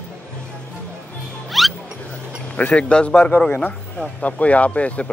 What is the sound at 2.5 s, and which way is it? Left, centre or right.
Speech, left.